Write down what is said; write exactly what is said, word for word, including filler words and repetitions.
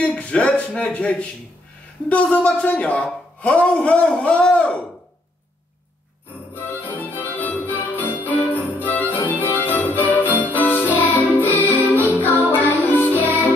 Grzeczne dzieci. Do zobaczenia! Ho, ho, ho! Święty Mikołaju, święty.